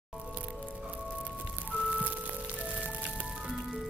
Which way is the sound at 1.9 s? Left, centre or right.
Right.